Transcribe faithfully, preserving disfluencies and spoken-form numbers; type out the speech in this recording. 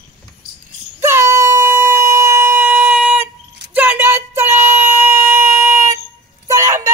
Guard! General salute! Salam.